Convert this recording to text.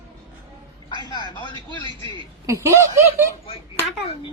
High high বাবাজি কই লাগছি? কাঁঠাল।